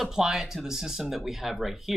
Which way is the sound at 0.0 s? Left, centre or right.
Centre.